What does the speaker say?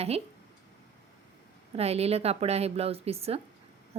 आहे. राहिलेलं कापड आहे ब्लाऊज पीसचं.